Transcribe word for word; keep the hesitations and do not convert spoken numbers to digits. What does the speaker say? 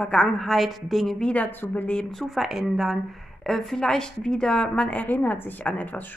Vergangenheit Dinge wiederzubeleben, zu verändern. Äh, vielleicht wieder, man erinnert sich an etwas.